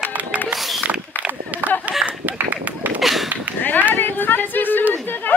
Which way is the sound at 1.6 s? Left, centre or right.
Right.